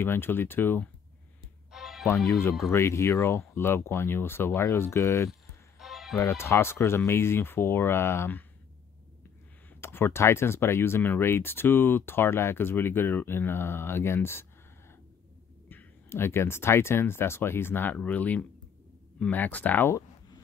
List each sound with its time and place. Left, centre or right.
0.0 s speech: left
1.7 s music: centre
2.1 s speech: centre
2.7 s speech: left
5.8 s music: centre
6.1 s speech: left
9.8 s speech: left
16.1 s speech: left
17.9 s speech: left